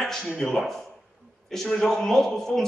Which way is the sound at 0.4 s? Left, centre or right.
Centre.